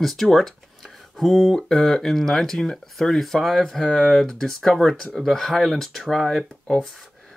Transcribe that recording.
Stewart, who in 1935 had discovered the Highland tribe of